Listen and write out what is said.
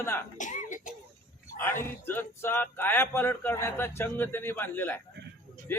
आणि जतचा कायापालट करण्याचा चंग त्यांनी बांधलेला आहे. जे.